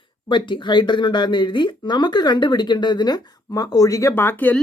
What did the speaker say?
പറ്റി ഹൈഡ്രജൻ ഉണ്ടായിരുന്ന എഴുതി. നമുക്ക് കണ്ടുപിടിക്കേണ്ടതിന് ഒഴികെ ബാക്കി.